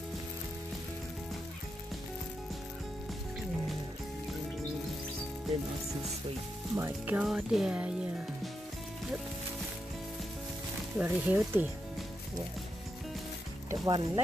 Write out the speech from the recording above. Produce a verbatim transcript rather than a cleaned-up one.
They're nice and sweet. My God, yeah, yeah. Yep. Very healthy. Yeah. The one.